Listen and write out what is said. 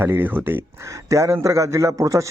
झालेले होते. त्यानंतर गाजलेला पुढचा.